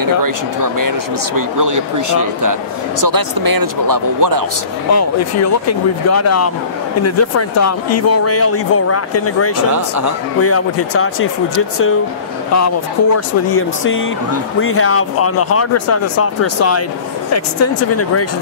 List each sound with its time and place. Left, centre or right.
0.7 s speech: right
4.9 s speech: left
9.7 s speech: right
10.4 s speech: left
12.5 s speech: left